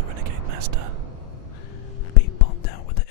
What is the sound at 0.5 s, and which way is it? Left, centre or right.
Speech, right.